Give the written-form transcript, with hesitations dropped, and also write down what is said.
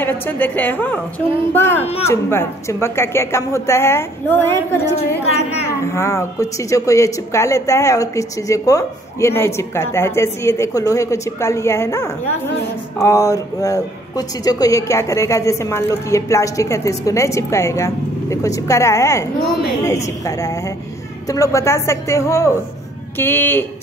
बच्चों देख रहे हो? चुंबक। चुंबक। चुंबक का क्या काम होता है? लोहे को चिपकाना। हाँ, कुछ चीजों को ये चिपका लेता है और कुछ चीजों को ये नहीं चिपकाता है। जैसे ये देखो लोहे को चिपका लिया है ना। और कुछ चीजों को ये क्या करेगा, जैसे मान लो कि ये प्लास्टिक है तो इसको नहीं चिपकाएगा। देखो चिपका रहा है? नहीं चिपका रहा है। तुम लोग बता सकते हो कि